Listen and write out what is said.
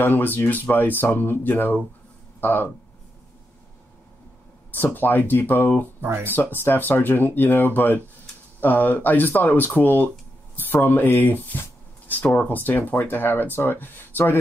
Gun was used by some, you know, supply depot staff sergeant, you know, but I just thought it was cool from a historical standpoint to have it. So I